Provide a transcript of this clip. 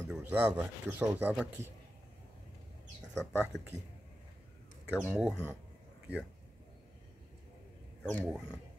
Eu usava, que eu só usava aqui. Essa parte aqui, que é o morno. Aqui, ó. É o morno.